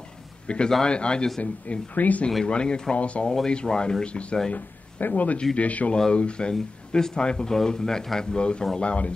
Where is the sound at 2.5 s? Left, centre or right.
Left.